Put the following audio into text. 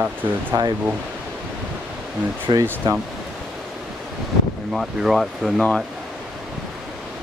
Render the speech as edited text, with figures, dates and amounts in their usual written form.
Up to the table and the tree stump. We might be right for the night.